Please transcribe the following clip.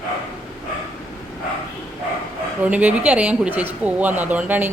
റോണി ബേബിക്ക് അറിയാം കുടിച്ചേച്ചി പോവാന്ന്, അതുകൊണ്ടാണ്.